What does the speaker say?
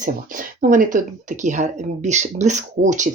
Ну, вони тут такі більш блискучі.